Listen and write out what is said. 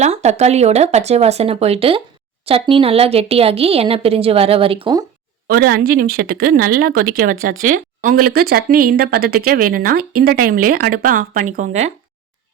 தக்காளியோட பச்சை வாசனை போயிட்டு சட்னி நல்லா கெட்டியாகி எண்ணெய் பிரிஞ்சு வர வரைக்கும் ஒரு 5 நிமிஷத்துக்கு நல்லா கொதிக்க வச்சாச்சு. உங்களுக்கு சட்னி இந்த பதத்துக்கே வேணும்னா இந்த டைம்லேயே அடுப்பை ஆஃப் பண்ணிக்கோங்க.